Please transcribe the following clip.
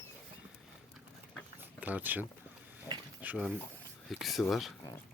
Tarçın. Şu an ikisi var.